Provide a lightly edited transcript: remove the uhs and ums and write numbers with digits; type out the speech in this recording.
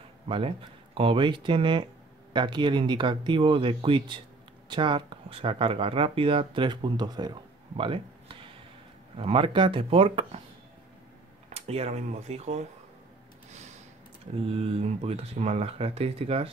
¿Vale? Como veis, tiene aquí el indicativo de Quick Charge, o sea, carga rápida 3.0, ¿vale? La marca Tepork. Y ahora mismo os digo un poquito así más las características.